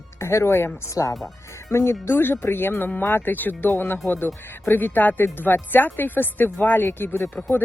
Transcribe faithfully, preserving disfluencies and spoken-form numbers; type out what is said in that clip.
Героям слава! Мені дуже приємно мати чудову нагоду привітати двадцятий фестиваль, який буде проходити.